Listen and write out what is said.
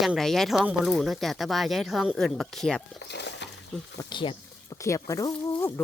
จั่งใดยายทองบ่รู้เนาะจ้ะ แต่ว่ายายทองเอิ้นบักเขียบ บักเขียบ บักเขียบกะดก